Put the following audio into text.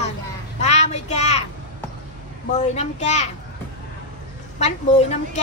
30k, 15k, bánh 15k.